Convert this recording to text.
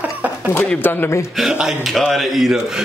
Look what you've done to me. I got to eat them.